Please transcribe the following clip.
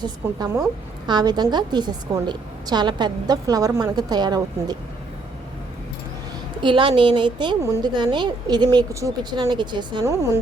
తీసేసుకుంటామో ఆ విధంగా తీసేసుకోండి. చాలా పెద్ద ఫ్లవర్ మనకు తయారవుతుంది. ఇలా నేనైతే ముందుగానే ఇది మీకు చూపించడానికి చేశాను.